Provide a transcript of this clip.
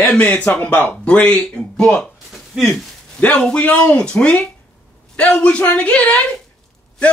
That man talking about bread and butter. Feel me? That what we on, twin. That what we trying to get, ain't it? That